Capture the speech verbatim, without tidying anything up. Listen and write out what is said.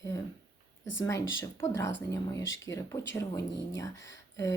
Зменшив подразнення моєї шкіри, почервоніння.